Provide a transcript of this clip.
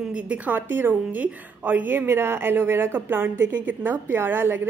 दिखाती रहूँगी। और ये मेरा एलोवेरा का प्लांट देखें कितना प्यारा लग रहा है।